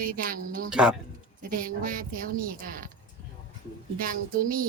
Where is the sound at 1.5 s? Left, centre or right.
Right.